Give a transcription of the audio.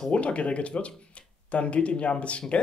Runtergeregelt wird, dann geht ihm ja ein bisschen Geld.